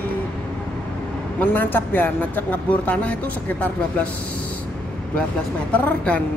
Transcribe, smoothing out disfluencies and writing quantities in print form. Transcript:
Menancap ya, nancap ngebor tanah itu sekitar 12 meter dan